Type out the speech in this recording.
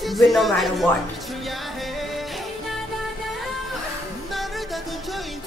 Win no matter what.